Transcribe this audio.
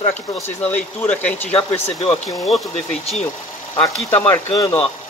Aqui para vocês na leitura que a gente já percebeu aqui um outro defeitinho. Aqui tá marcando, ó.